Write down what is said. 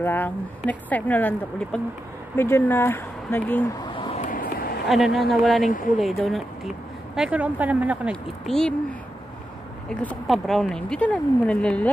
Lang. Next time na lang daw ulit. Pag medyo na naging ano na, nawala na yung kulay daw ng itim. Like, noon pa naman ako nag-itim. Eh, gusto ko pa brown na yun. Dito na muna.